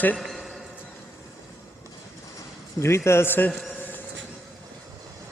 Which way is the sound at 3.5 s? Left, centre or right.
Centre.